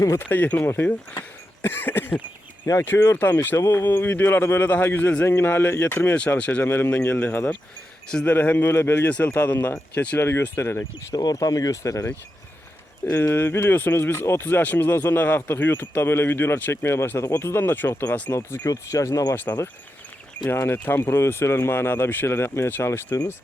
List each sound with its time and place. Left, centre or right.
0.2 s speech: left
10.2 s speech: left
11.1 s speech: left
13.1 s speech: left
18.6 s speech: left
20.5 s speech: left